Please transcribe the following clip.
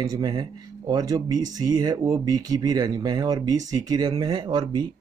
में है, और जो बी सी है वो बी की भी रेंज में है, और बी सी की रेंज में है, और बी।